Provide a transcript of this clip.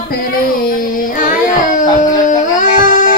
ꞌtẹ ꞌlế ải ơi.